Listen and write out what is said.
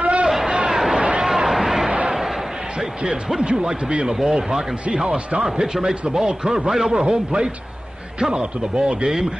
Say, kids, wouldn't you like to be in the ballpark and see how a star pitcher makes the ball curve right over home plate? Come out to the ball game.